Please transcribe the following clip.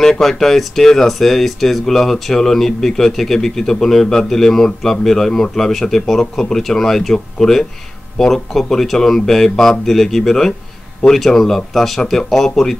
কয়েকটা স্টেজ আছে, স্টেজগুলো হলো নিট বিক্রয় থেকে বিক্রিত পণ্যের বাদ দিলে মোট লাভ বেরোয়, মোট লাভের সাথে পরোক্ষ পরিচালন আয় যোগ করে পরোক্ষ পরিচালন ব্যয় বাদ দিলে কি বেরোয়? পরিচালন লাভ। তার সাথে